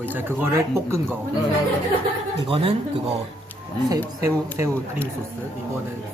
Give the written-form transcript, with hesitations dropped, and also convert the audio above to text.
있잖아요. 그거를 볶은 거. 이거는 그거 새우 크림 소스. 이거는.